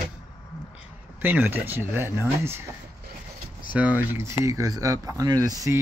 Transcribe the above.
Pay no attention to that noise. So as you can see, it goes up under the seat.